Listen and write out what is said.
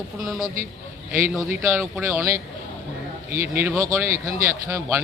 গুরুত্বপূর্ণ নদী। এই নদীটার উপরে অনেক নির্ভর করে। এখান দিয়ে একসময় বাণিজ্য।